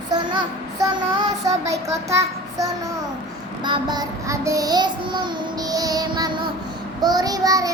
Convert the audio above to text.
শোনো শোনো সবাই কথা শোনো, বাবার আদেশ মন দিয়ে মানো, পরিবারে।